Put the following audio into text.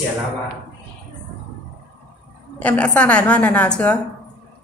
Em đã sang Đài Loan lần nào chưa?